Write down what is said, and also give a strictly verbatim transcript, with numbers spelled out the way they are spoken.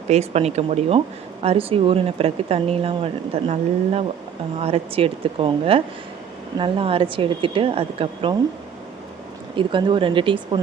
Paste பண்ணிக்க முடியும். அரிசி ஊறின பிறகு தண்ணியெலாம் நல்லா அரைச்சி எடுத்துக்கோங்க. நல்லா அரைச்சி எடுத்துட்டு அதுக்கப்புறம் இதுக்கு வந்து ஒரு ரெண்டு டீஸ்பூன்.